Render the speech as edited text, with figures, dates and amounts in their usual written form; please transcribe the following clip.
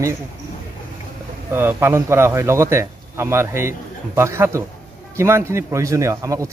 আমি পালন কৰা হয়। লগতে আমাৰ সেই ভাষাটো কিমানখিনি প্ৰয়োজনীয় আমাৰ।